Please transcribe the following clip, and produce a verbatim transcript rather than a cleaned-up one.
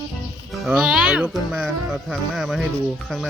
เอาเอายกขึ้นมา เอาทางหน้ามาให้ดูข้างหน้า